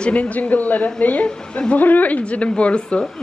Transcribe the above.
İnci'nin cıngılları. Neyi? Boru, İnci'nin borusu.